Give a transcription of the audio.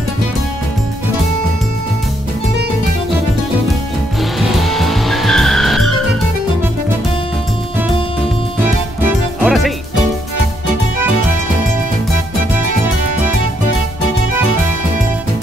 Ahora sí.